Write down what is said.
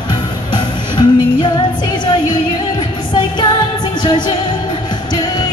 明日似在遙遠，世間正在轉。Do